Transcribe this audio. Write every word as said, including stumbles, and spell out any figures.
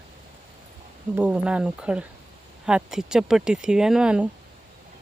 બહુ નાનું ખડ, હાથથી ચપટીથી વેણવાનું.